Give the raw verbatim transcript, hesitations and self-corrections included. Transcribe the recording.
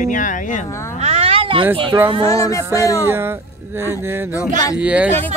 Nuestro amor sería y es.